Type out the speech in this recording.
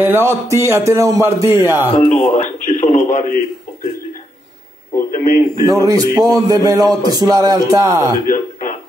Belotti a Telelombardia. Allora, ci sono varie ipotesi. Ovviamente non risponde Belotti sulla realtà.